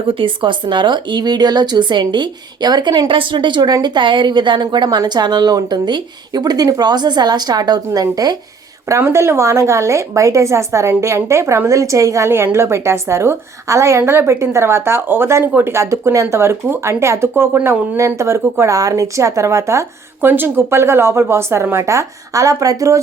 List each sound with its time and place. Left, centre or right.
0.7 s speech: right
8.9 s speech: right
12.3 s a woman's voice: right
20.2 s a woman's voice: right